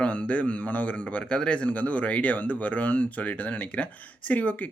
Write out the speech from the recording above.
வந்து மனோகரன்ற பாரு கதிரேசனுக்கு வந்து ஒரு ஐடியா வந்து வரும்னு சொல்லிட்டு தான் நினைக்கிறேன். சரி ஓகே.